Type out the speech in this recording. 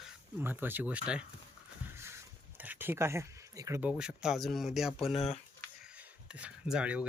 महत्त्वाची गोष्ट आहे. तर ठीक आहे, इकडे बघू शकता अजून मध्ये आपण जाळे वगैरे.